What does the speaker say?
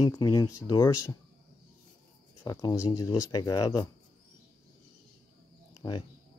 5 milímetros de dorso. Facãozinho de duas pegadas, ó. Aí.